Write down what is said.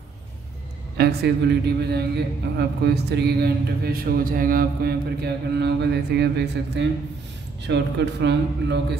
Accessibility पे जाएंगे और आपको इस तरीके का इंटरफेस शो हो जाएगा। आपको यहाँ पर क्या करना होगा, जैसे कि आप देख सकते हैं shortcut from lock.